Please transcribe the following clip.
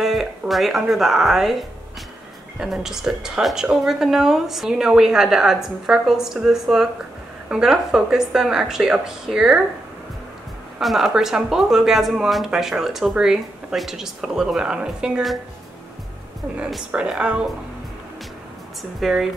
Right under the eye, and then just a touch over the nose. You know we had to add some freckles to this look. I'm gonna focus them actually up here on the upper temple. Glowgasm Wand by Charlotte Tilbury. I like to just put a little bit on my finger and then spread it out. It's very,